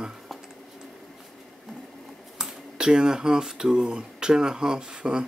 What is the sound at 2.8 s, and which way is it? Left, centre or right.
Speech, centre.